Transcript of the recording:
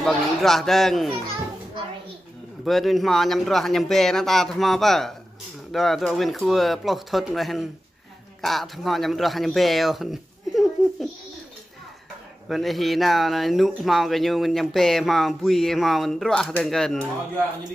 Ƀơ̆ng ñăm druah dơ̆ng. Bơ tui hmâo ñăm druah ñăm bê anŭn ta thâo hmâo pơ. Dua win khua 10 thŭn weh hĭn. Ka thâo hmâo ñăm druah ñăm bê ôh. Bơ̆n ih hĭ nao, nŭ hmâo kơ ñu mơ̆n ñăm bê hmâo, bui hmâo mơ̆n druah dơ̆ng kơ̆n.